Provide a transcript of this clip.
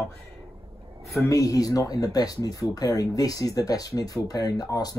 For me, he's not in the best midfield pairing. This is the best midfield pairing that Arsenal